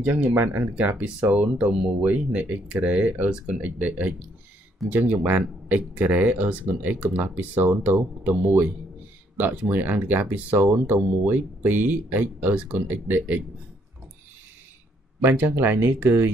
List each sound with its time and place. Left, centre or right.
0.0 s speech: right
15.2 s speech: right